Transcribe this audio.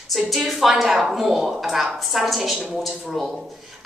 So do find out more about sanitation and water for all.